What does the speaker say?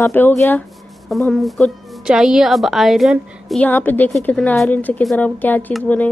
यहाँ पे हो गया। अब हमको चाहिए अब आयरन। यहाँ पे देखें कितना आयरन से कितना क्या चीज़ बनेगा।